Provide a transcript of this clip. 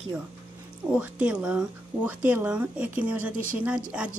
Aqui, ó, hortelã. O hortelã é que nem eu já deixei a dica.